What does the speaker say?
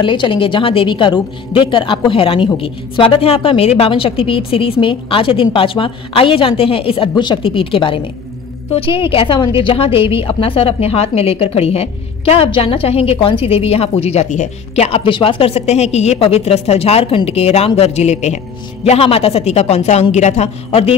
ले चलेंगे जहां देवी का रूप देखकर आपको हैरानी होगी। स्वागत है आपका मेरे 52 शक्तिपीठ सीरीज में। आज है दिन पांचवा। आइए जानते हैं इस अद्भुत शक्तिपीठ के बारे में। सोचिए, एक ऐसा मंदिर जहां देवी अपना सर अपने हाथ में लेकर खड़ी है। क्या आप जानना चाहेंगे कौन सी देवी यहाँ पूजी जाती है? क्या आप विश्वास कर सकते हैं कि ये पवित्र स्थल झारखंड के रामगढ़ जिले पे है? यहाँ माता सती का कौन सा अंग गिरा था और देवी